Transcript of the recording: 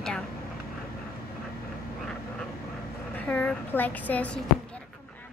Down. Perplexus, you can get it from